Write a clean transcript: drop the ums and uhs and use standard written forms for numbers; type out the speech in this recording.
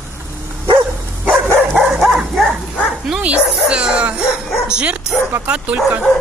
Ну, из жертв пока только